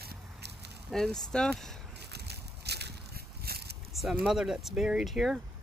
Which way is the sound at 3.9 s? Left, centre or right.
Centre.